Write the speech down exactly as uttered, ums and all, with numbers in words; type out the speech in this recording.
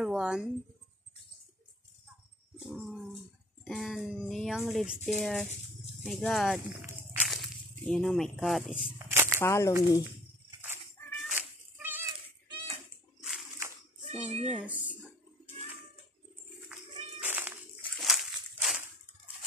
One. Oh, and young lives there. My God. You know, my cat is follow me. So yes.